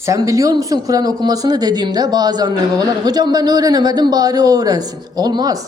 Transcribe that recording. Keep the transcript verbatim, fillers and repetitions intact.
Sen biliyor musun Kur'an okumasını dediğimde bazı anne babalar hocam ben öğrenemedim bari o öğrensin. Olmaz.